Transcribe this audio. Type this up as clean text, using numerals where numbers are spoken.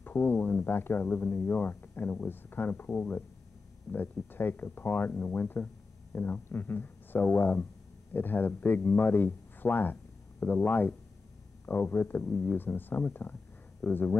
Pool in the backyard. I live in New York, and it was the kind of pool that you take apart in the winter, you know. So it had a big muddy flat with a light over it that we use in the summertime. There was a